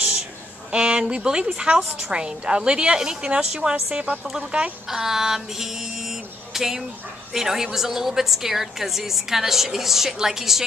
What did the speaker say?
And we believe he's house trained. Lydia, anything else you want to say about the little guy? He came, you know, he was a little bit scared because he's kind of, he's.